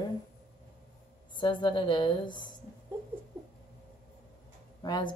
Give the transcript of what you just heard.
Says that it is.